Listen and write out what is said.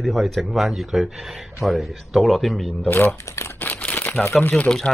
啲可以整翻熱佢，我嚟倒落啲麵度咯。嗱，今朝早餐。